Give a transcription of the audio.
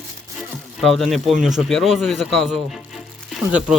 Правда, не пам'ятаю, щоб я розові заказував. Ну, це просто.